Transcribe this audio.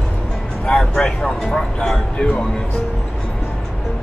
Tire pressure on the front tire too on this.